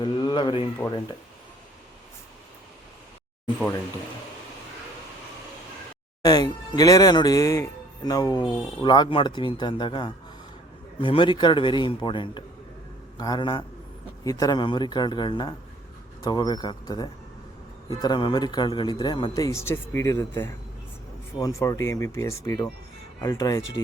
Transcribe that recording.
ಎಲ್ಲ very important. ಗೆಳೆಯರೇ, ನೋಡಿ, ನಾವು ವ್ಲಾಗ್ ಮಾಡ್ತೀವಿ ಅಂತ ಅಂದಾಗ memory card very important. ಕಾರಣ, ಈ ಥರ ಮೆಮೊರಿ ಕಾರ್ಡ್ಗಳನ್ನ ತೊಗೋಬೇಕಾಗ್ತದೆ. ಈ ಥರ ಮೆಮೊರಿ ಕಾರ್ಡ್ಗಳಿದ್ದರೆ ಮತ್ತು ಇಷ್ಟೇ ಸ್ಪೀಡ್ ಇರುತ್ತೆ, 140 Mbps speed, ultra HD.